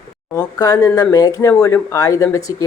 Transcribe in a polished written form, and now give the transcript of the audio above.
നോക്കാൻ നിന്ന മേഘ്ന പോലും ആയുധം വെച്ച്.